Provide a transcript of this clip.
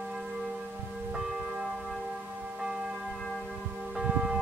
(no speech)